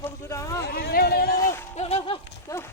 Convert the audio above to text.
เร็วเร็วเร็วเร็วเร็วเร็วเร็ว